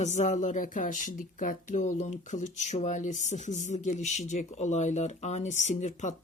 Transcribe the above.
Kazalara karşı dikkatli olun. Kılıç şövalyesi hızlı gelişecek olaylar, ani sinir